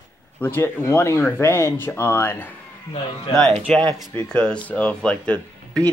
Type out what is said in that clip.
Legit wanting revenge on Nia Jax because of like the beating.